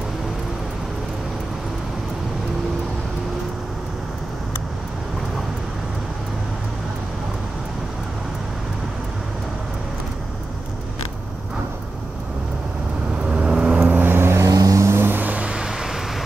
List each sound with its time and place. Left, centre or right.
13.3 s vehicle: right
13.9 s vehicle: right
14.4 s vehicle: right
15.0 s music: right
15.3 s vehicle: centre